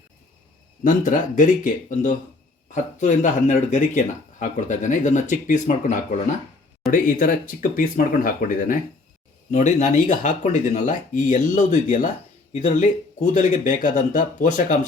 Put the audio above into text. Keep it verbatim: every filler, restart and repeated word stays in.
ನಂತರ ಗರಿಕೆ ಒಂದು ಹತ್ತರಿಂದ ಹನ್ನೆರಡು ಗರಿಕೆನ ಹಾಕ್ಕೊಳ್ತಾ ಇದ್ದೇನೆ. ಇದನ್ನು ಚಿಕ್ಕ ಪೀಸ್ ಮಾಡ್ಕೊಂಡು ಹಾಕ್ಕೊಳ್ಳೋಣ. ನೋಡಿ, ಈ ಥರ ಚಿಕ್ಕ ಪೀಸ್ ಮಾಡ್ಕೊಂಡು ಹಾಕ್ಕೊಂಡಿದ್ದೇನೆ. ನೋಡಿ, ನಾನೀಗ ಹಾಕ್ಕೊಂಡಿದ್ದೀನಲ್ಲ, ಈ ಎಲ್ಲದೂ ಇದೆಯಲ್ಲ, ಇದರಲ್ಲಿ ಕೂದಲಿಗೆ ಬೇಕಾದಂಥ ಪೋಷಕಾಂಶ.